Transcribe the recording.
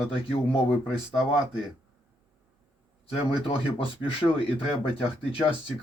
На такі умови приставати. Це ми трохи поспішили, і треба тягти час.